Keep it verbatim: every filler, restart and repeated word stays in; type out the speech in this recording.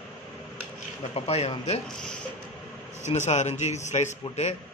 இந்த பப்பாயை வந்து சின்னசாக அரிஞ்சு ஸ்லைஸ் போட்டு.